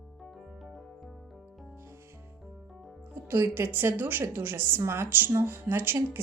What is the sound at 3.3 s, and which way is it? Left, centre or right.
Speech, right.